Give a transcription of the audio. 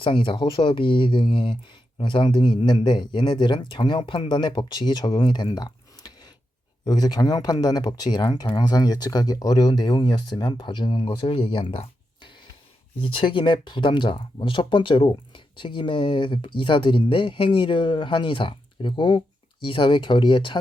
이사, 허수아비 등의 이런 사항 등이 있는데 얘네들은 경영 판단의 법칙이 적용이 된다. 여기서 경영 판단의 법칙이란 경영상 예측하기 어려운 내용이었으면 봐주는 것을 얘기한다. 이 책임의 부담자, 먼저 첫 번째로 책임의 이사들인데 행위를 한 이사, 그리고 이사회 결의에